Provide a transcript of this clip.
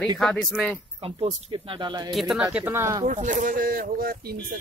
हरी खाद इसमें कंपोस्ट कितना डाला है? कितना कंपोस्ट लगभग होगा 3 से।